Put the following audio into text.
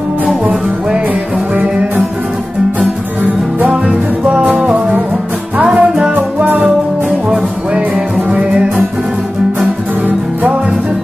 Which way the wind going to blow. I don't know which way the wind going to.